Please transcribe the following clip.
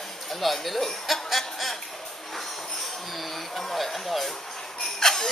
อร่อยไหมลูก อร่อย อร่อย